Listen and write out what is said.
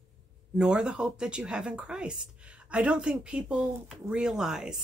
nor the hope that you have in Christ. I don't think people realize.